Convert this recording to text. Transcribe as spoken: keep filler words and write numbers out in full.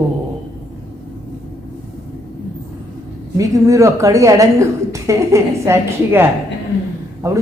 మీకు మీరు ఒక్క అడుగు ఎడంగా ఉంటే సాక్షిగా అప్పుడు.